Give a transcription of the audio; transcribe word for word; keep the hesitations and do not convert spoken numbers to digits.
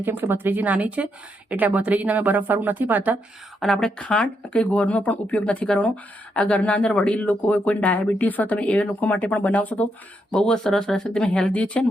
કેમ કે ભત્રીજી નાની છે એટલે આ ભત્રીજીને અમે બરફવાળું નથી પાતા અને આપણે ખાંડ કે ગોળનો પણ ઉપયોગ નથી કરવાનો. આ ઘરના અંદર વડીલ લોકો હોય, કોઈ ડાયાબિટીસ હોય, તમે એ લોકો માટે પણ બનાવશો તો બહુ જ સરસ રહેશે. તમે હેલ્ધી છે.